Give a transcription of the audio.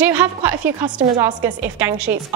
Do have quite a few customers ask us if gang sheets